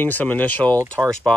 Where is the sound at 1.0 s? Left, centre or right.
Right.